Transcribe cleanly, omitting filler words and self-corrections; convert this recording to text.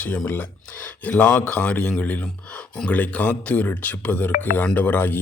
இல்லை. எல்லா காரியங்களிலும் உங்களை காத்து ரட்சிப்பதற்கு ஆண்டவராகிய